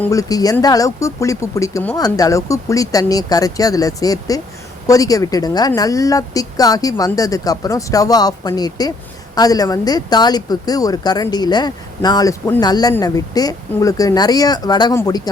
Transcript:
உங்களுக்கு எந்த அளவுக்கு புளிப்பு பிடிக்குமோ அந்த அளவுக்கு புளி தண்ணியை கரைச்சி அதில் சேர்த்து கொதிக்க விட்டுடுங்க. நல்லா திக்காகி வந்ததுக்கப்புறம் ஸ்டவ்வை ஆஃப் பண்ணிவிட்டு அதில் வந்து தாளிப்புக்கு ஒரு கரண்டியில் 4 ஸ்பூன் நல்லெண்ணெய் விட்டு, உங்களுக்கு நிறைய வடகம் பிடிக்கும்.